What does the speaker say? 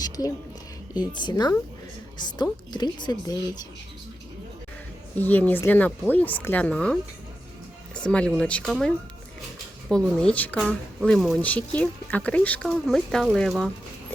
І ціна 139. Ємність для напоїв скляна з малюночками, полуничка, лимончики, а кришка металева.